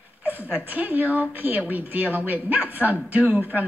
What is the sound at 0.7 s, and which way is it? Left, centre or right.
A woman's voice, right.